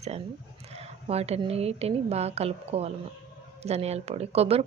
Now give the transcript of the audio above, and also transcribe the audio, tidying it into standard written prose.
వాటన్నిటిని బాగా కలుపుకోవాలి. ధనియాల పొడి, కొబ్బరి.